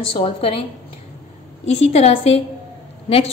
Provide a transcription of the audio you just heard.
Solve करें। इसी तरह से नेक्स्ट।